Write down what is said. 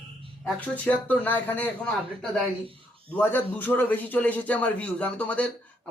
176 না, এখানে এখনো আপডেটটা দেয়নি, 2200-রও বেশি চলে এসেছে আমার ভিউজ। আমি তোমাদের